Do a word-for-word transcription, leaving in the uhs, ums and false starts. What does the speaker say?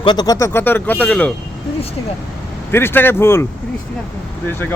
কত কত কত কত গেল? তিরিশ টাকা। তিরিশ টাকায় ফুল। তিরিশ টাকা। তিরিশ টাকা।